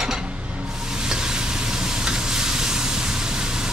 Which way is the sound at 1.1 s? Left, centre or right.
Centre.